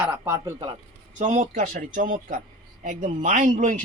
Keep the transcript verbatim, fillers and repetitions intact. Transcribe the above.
Purple colour, চমৎকার শাড়ি, চমৎকার, একদম মাইন্ড ব্লোয়িং।